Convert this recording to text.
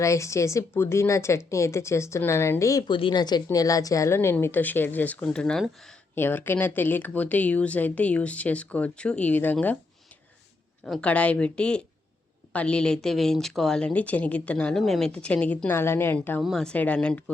Rice చేసి పుదీనా చట్నీ అయితే చేస్తున్నానండి. ఈ పుదీనా చట్నీ ఎలా చేయాలో నేను మీతో షేర్ చేసుకుంటున్నాను. ఎవరికైనా తెలియకపోతే యూజ్ అయితే యూజ్ చేసుకోవచ్చు. ఈ విధంగా కడాయి పెట్టి పల్లీలు అయితే వేయించుకోవాలండి. శనగిత్తనాలు, మేమైతే శనగిత్తనాలని అంటాము మా సైడ్ అనంతపూర్.